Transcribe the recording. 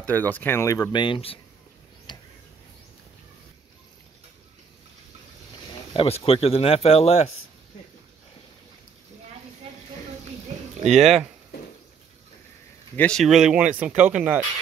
There, those cantilever beams. That was quicker than FLS. Yeah. I guess she really wanted some coconut.